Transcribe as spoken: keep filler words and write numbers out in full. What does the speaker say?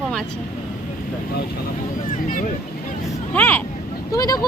আছে। হ্যাঁ, তুমি তো।